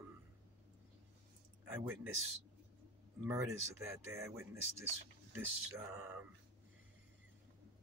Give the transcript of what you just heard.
I witnessed murders of that day. I witnessed this.